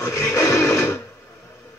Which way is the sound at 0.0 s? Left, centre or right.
Left.